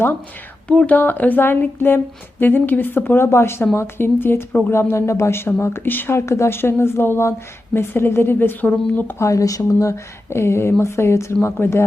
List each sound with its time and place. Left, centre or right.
0.9 s speech: left
3.2 s a woman's voice: left
6.1 s a woman's voice: left
8.6 s speech: left
9.1 s a woman's voice: left
11.6 s speech: left